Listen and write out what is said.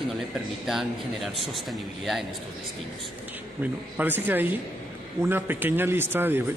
Y no le permitan generar sostenibilidad en estos destinos. Bueno, parece que hay una pequeña lista de